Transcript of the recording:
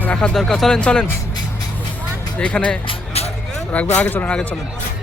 রাখার দরকার। চলেন চলেন, এখানে রাখবে, আগে চলেন, আগে চলেন।